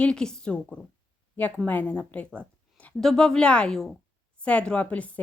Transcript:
Кількість цукру, як в мене, наприклад. Добавляю цедру апельсину.